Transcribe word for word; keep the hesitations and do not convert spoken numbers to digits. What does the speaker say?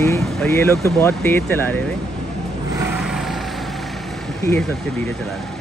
और ये लोग तो बहुत तेज़ चला रहे हैं, ये सबसे धीरे चला रहे हैं।